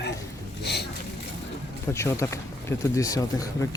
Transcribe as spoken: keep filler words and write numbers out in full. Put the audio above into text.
Початок п'ятдесятих років.